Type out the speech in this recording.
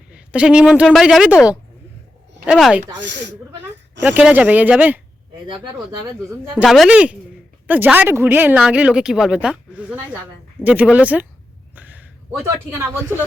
তো সেই নিমন্ত্রণ বাড়ি যাবি তো? এ ভাই, এটা কেনা যাবে? এ যাবে? যাবে লি? তো যা, এটা ঘুরিয়ে না গেলে লোকে কি বলবে? তা যেতে বলেছে। ওই তো ঠিকানা বলছিল।